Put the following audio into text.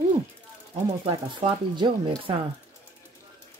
Ooh, almost like a sloppy Joe mix, huh?